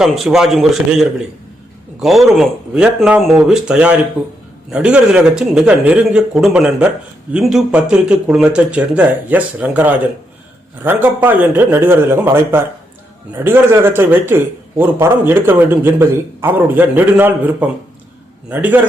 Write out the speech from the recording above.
சிவாஜி முரசு நேயர்களே, கௌரவம் Vietnam movies தயாரிப்பு. நடிகர் திலகத்தின் மிக நெருங்கிய குடும்ப நண்பர் இந்து பத்திரிகை குழுமத்தைச் சேர்ந்த எஸ். ரங்கராஜன், ரங்கப்பா என்று நடிகர் திலகம் அழைப்பார். நடிகர் திலகத்தை வைத்து ஒரு படம் எடுக்க வேண்டும் என்பது அவருடைய நெடுநாள் விருப்பம். நடிகர்